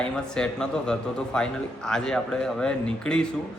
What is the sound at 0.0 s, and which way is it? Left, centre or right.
A man's voice, centre.